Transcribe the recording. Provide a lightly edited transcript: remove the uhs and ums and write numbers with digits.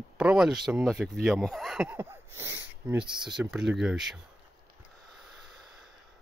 Провалишься нафиг в яму. Вместе со всем прилегающим.